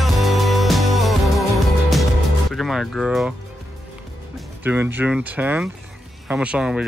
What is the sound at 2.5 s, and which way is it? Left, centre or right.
Speech, centre.